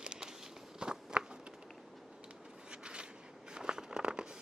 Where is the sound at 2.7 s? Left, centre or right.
Right.